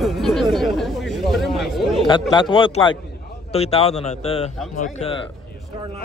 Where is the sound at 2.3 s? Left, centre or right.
Centre.